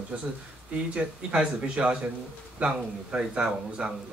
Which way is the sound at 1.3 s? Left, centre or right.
Right.